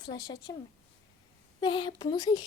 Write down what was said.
Flash açayım mı? Ve bunu seçtim.